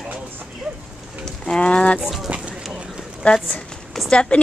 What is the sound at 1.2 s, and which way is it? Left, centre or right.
Speech, centre.